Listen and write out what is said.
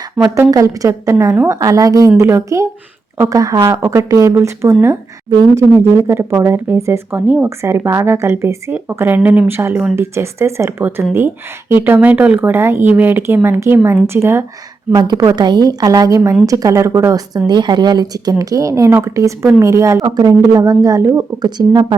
మొత్తం కలిపి చెప్తున్నాను. అలాగే ఇందులోకి ఒక టేబుల్ స్పూన్ వేయించిన జీలకర్ర పౌడర్ వేసేసుకొని ఒకసారి బాగా కలిపేసి ఒక 2 నిమిషాలు ఉండిచ్చేస్తే సరిపోతుంది. ఈ టొమాటోలు కూడా ఈ వేడికి మనకి మంచిగా మగ్గిపోతాయి. అలాగే మంచి కలర్ కూడా వస్తుంది హరియాలి చికెన్కి. నేను 1 టీ స్పూన్ మిరియాలు, ఒక 2 లవంగాలు, ఒక చిన్న